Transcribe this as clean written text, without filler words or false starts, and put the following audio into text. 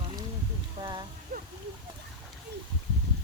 มีปิ้งปลา